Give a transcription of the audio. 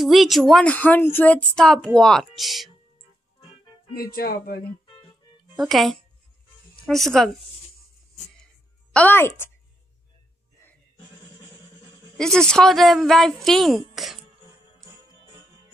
Reach 100 stopwatch. Good job, buddy. Okay. Let's go. Alright. This is harder than I think.